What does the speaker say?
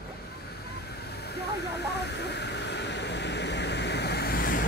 Ya, ya.